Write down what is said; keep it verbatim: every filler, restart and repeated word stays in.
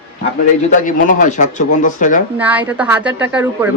আপনার এই জুতা কি মনে হয় সাতশো পঞ্চাশ টাকা? না, এটা তো হাজার টাকার উপরে।